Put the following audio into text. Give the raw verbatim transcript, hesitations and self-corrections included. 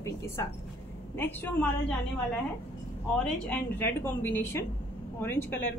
के साथ। नेक्स्ट जो हमारा जाने वाला है orange and red combination, orange colour.